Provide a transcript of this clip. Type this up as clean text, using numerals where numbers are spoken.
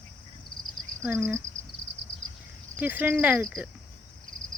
பாருங்க, டிஃப்ரெண்ட்டாக இருக்குது.